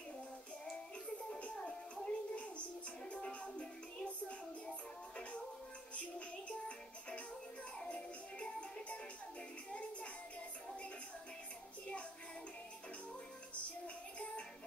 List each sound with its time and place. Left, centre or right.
1.3 s music: left
7.8 s music: left